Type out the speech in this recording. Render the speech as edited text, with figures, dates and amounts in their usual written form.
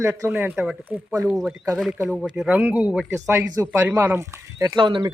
ఎట్లున్నాయంటే వాటి కుప్పలు, వాటి కదలికలు, వాటి రంగు, వాటి సైజు, పరిమాణం ఎట్లా ఉందో మీకు.